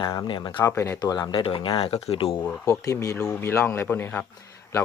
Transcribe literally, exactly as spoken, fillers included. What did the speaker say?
น้ำเนี่ยมันเข้าไปในตัวลำได้โดยง่าย ก็คือดูพวกที่มีรูมีร่องอะไรพวกนี้ครับ เรา